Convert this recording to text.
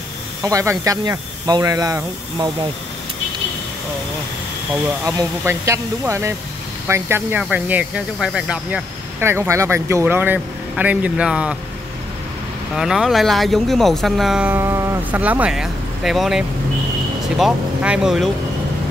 Không phải vàng chanh nha, màu này là màu vàng chanh đúng rồi anh em. Vàng chanh nha, vàng nhạt nha, chứ không phải vàng đậm nha. Cái này không phải là vàng chùa đâu anh em. Anh em nhìn nó lai lai giống cái màu xanh xanh lá mẹ, đẹp không anh em? Sport 20 luôn.